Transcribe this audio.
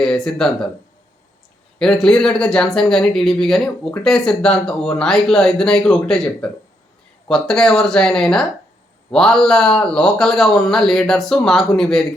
సిద్ధాంతాలు. ఇక్కడ క్లియర్ కట్గా జనసేన కానీ టీడీపీ కానీ ఒకటే సిద్ధాంతం, నాయకులు ఐదు నాయకులు ఒకటే చెప్పారు. కొత్తగా ఎవరు జాయిన్ అయినా వాళ్ళ లోకల్గా ఉన్న లీడర్స్ మాకు నివేదిక.